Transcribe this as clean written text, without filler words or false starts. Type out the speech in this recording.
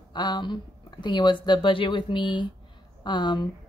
I think it was the budget with me.